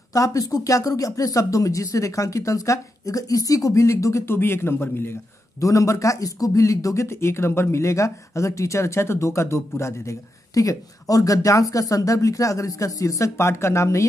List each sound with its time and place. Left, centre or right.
0.1 s speech: left
5.6 s speech: left